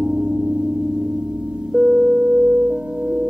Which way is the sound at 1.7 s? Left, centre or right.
Right.